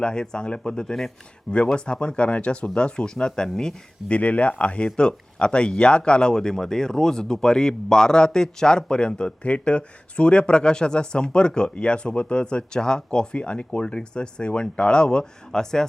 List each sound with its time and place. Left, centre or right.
0.0 s speech: centre
4.1 s speech: left; by 15.9 s centre